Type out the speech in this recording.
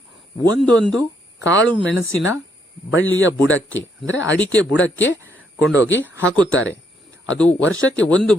ಒಂದೊಂದು ಕಾಳು ಮೆಣಸಿನ ಬಳ್ಳಿಯ ಬುಡಕ್ಕೆ, ಅಂದರೆ ಅಡಿಕೆ ಬುಡಕ್ಕೆ ಕೊಂಡೋಗಿ ಹಾಕುತ್ತಾರೆ. ಅದು ವರ್ಷಕ್ಕೆ ಒಂದು.